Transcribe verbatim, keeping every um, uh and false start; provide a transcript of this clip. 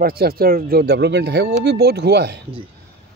Infrastructure जो development है वो भी बहुत हुआ है। जी।